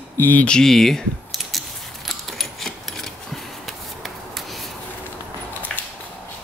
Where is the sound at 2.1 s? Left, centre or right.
Centre.